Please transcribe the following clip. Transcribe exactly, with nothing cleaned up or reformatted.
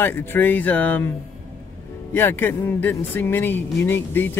Like the trees, um, yeah, I couldn't, didn't see many unique details.